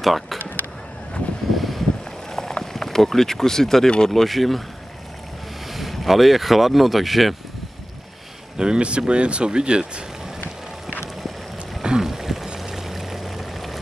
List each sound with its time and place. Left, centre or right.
0.0 s a sound: centre
1.5 s vehicle: centre
2.3 s speech: centre
4.1 s speech: centre
5.7 s speech: centre
8.5 s speech: centre
11.8 s a sound: centre
12.5 s pour: centre